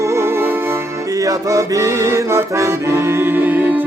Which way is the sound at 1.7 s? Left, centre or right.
Right.